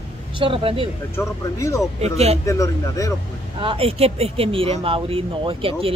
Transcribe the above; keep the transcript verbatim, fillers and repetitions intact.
Chorro prendido. El chorro prendido, pero que, del, del orinadero, pues. Ah, es que, es que mire, ah, Mauri, no, es que no. Aquí.